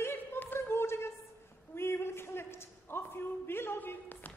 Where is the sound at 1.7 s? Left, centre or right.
Left.